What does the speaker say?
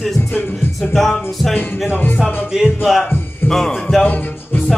To Saddam Hussein and Osama bin Laden. Even though Osama